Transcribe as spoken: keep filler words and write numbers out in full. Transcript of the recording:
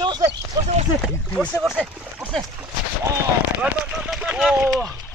পড়ছে পড়ছে পড়ছে পড়ছে পড়ছে। ও।